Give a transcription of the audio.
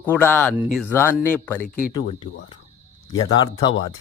కూడా నిజాన్నే పలికేటువంటి వారు, యథార్థవాది.